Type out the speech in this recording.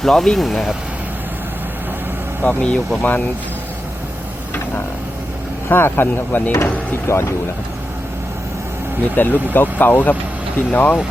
ล้อวิ่งนะครับ ก็มีอยู่ประมาณ5 คันครับวันนี้ครับที่จอดอยู่นะครับ มีแต่รุ่นเก่าๆครับพี่น้อง